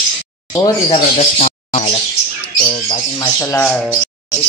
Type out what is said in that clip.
बहुत ही ज़बरदस्त काम है। तो बाकी माशाल्लाह।